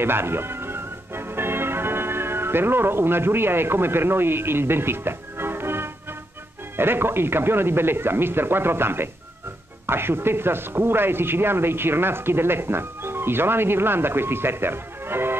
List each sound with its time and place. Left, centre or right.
0.0 s music: right
6.8 s speech: right